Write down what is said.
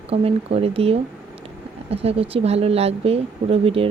Comment করে দিও। আশা করছি ভালো লাগবে। পুরো ভিডিও।